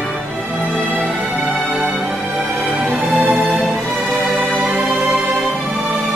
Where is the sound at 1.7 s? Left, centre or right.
Centre.